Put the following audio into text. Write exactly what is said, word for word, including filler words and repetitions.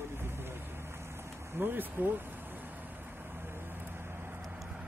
Ну и сколько?